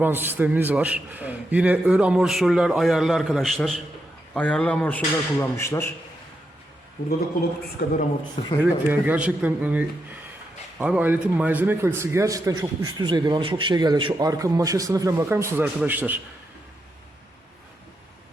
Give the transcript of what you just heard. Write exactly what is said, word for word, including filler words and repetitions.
Sistemimiz var. Yine ön amortisörler ayarlı arkadaşlar. Ayarlı amortisörler kullanmışlar. Burada da kola kutusu kadar amortisör. Evet ya, gerçekten hani abi aletin malzeme kalitesi gerçekten çok üst düzeyde. Bana çok şey geldi. Şu arka maşasına falan bakar mısınız arkadaşlar?